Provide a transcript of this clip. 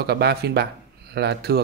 Cả ba phiên bản là thường.